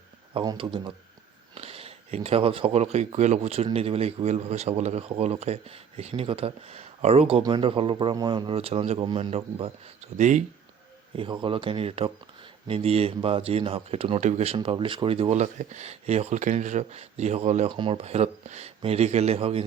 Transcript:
আগন্তুক দিনত। হিংসা ভাৱ, সকলোকে ইকুৱেল অপৰচুনিটি দিবলৈ ইকুৱেলভাৱে চাব লাগে সকলোকে, সেইখিনি কথা। আৰু গভমেণ্টৰ ফালৰ পৰা মই অনুৰোধ জনাম যে গভমেণ্টক বা যদি এইসকলৰ কেণ্ডিডেটক নিদিয়ে বা যিয়ে নহওক, সেইটো নটিফিকেশ্যন পাব্লিছ কৰি দিব লাগে সেইসকল কেণ্ডিডেটক যিসকলে অসমৰ বাহিৰত মেডিকেলে হওক।